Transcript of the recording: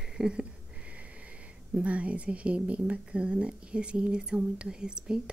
Mas achei bem bacana e assim, eles são muito respeitosos.